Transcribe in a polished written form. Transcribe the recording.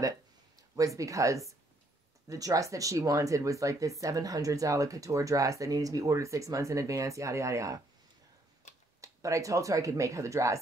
It was because the dress that she wanted was like this $700 couture dress that needed to be ordered 6 months in advance, yada, yada, yada. But I told her I could make her the dress.